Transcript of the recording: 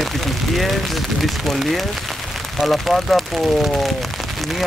Επιτυχίες, δυσκολίες, αλλά πάντα από μία